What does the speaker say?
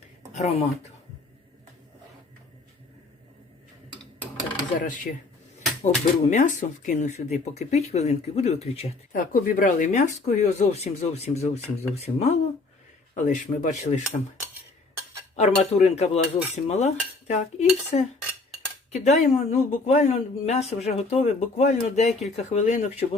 Аромату. Так, зараз ще оберу м'ясо, вкину сюди, покипить хвилинку і буду виключати. Так, обібрали м'яско, його зовсім, зовсім, зовсім, зовсім мало. Але ж ми бачили, що там арматуринка була зовсім мала. Так, і все. Кидаємо, ну, буквально м'ясо вже готове, буквально декілька хвилинок, щоб